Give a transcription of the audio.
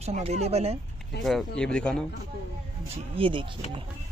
Option available है। ये भी दिखाना। जी, ये देखिए।